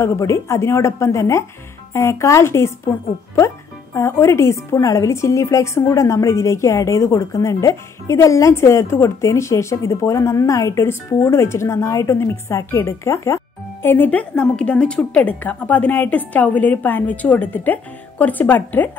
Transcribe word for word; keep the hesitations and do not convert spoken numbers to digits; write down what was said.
പൊടി, അതിനോടൊപ്പം തന്നെ കാൽ ടീസ്പൂൺ ഉപ്പ്, ഒരു ടീസ്പൂൺ അളവിൽ ചില്ലി ഫ്ലേക്സും കൂടെ നമ്മൾ ഇതിലേക്ക് ആഡ് ചെയ്ത് കൊടുക്കുന്നുണ്ട്. ഇതെല്ലാം ചേർത്ത് കൊടുത്തതിന് ശേഷം ഇതുപോലെ നന്നായിട്ടൊരു സ്പൂൺ വെച്ചിട്ട് നന്നായിട്ടൊന്ന് മിക്സാക്കി എടുക്കുക. എന്നിട്ട് നമുക്കിതൊന്ന് ചുട്ടെടുക്കാം. അപ്പോൾ അതിനായിട്ട് സ്റ്റൗവിലൊരു പാൻ വെച്ച് കൊടുത്തിട്ട് കുറച്ച് ബട്ടർ